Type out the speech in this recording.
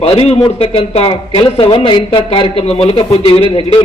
ಅರಿವು ಮೂಡಿಸ್ತಕ್ಕಂಥ ಕೆಲಸವನ್ನ ಇಂಥ ಕಾರ್ಯಕ್ರಮದ ಮೂಲಕ ಪೂಜ್ಯ ವೀರೇಂದ್ರ ಹೆಗ್ಗಡೆ.